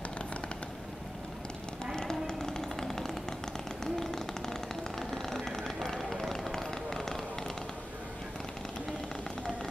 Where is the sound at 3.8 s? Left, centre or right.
Centre.